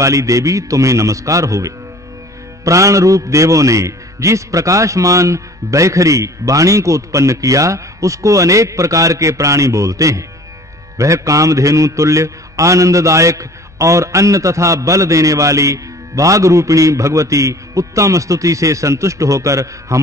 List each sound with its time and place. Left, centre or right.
0.0 s a man's voice: right